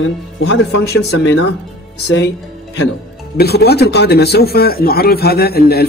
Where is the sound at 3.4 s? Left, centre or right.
Left.